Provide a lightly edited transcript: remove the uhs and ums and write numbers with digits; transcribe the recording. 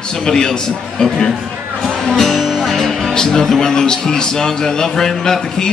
Somebody else up here. It's another one of those Keys songs. I love writing about the Keys.